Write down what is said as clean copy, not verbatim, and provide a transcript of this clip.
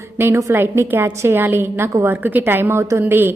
నేను ఫ్లైట్ని క్యాచ్ చేయాలి, నాకు వర్క్కి టైం అవుతుంది.